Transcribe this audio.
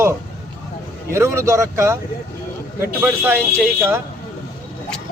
ఎరువులు దొరక్క, పెట్టుబడి సాయం చేయక.